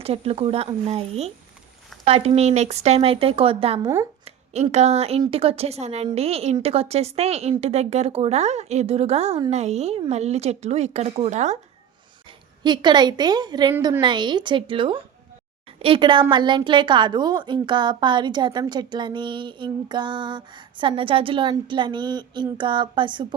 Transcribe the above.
చెట్లు కూడా ఉన్నాయి. వాటిని నెక్స్ట్ టైం అయితే కోద్దాము. ఇంకా ఇంటికి వచ్చేసానండి. ఇంటికి వచ్చేస్తే ఇంటి దగ్గర కూడా ఎదురుగా ఉన్నాయి మల్లి చెట్లు. ఇక్కడ కూడా ఇక్కడైతే రెండు ఉన్నాయి చెట్లు. ఇక్కడ మల్లెంట్లే కాదు, ఇంకా పారిజాతం చెట్లని, ఇంకా సన్నజాజులు అంట్లని, ఇంకా పసుపు.